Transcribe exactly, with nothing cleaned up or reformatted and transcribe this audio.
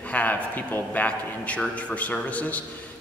Have people back in church for services.